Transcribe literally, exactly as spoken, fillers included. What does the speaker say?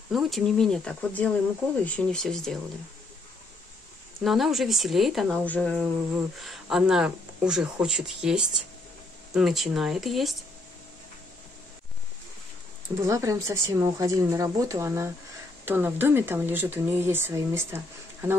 Но, тем не менее, так вот делаем уколы, еще не все сделали. Но она уже веселеет, она уже, она уже хочет есть, начинает есть. Была прям совсем, мы уходили на работу, она то она в доме там лежит, у нее есть свои места. Она